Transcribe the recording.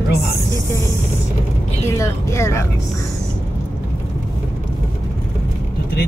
Roxas. City. Iloilo. Province. To 3.